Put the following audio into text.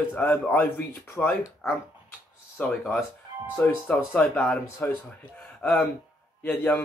I reach pro. Sorry guys, so bad. I'm so sorry. Yeah, the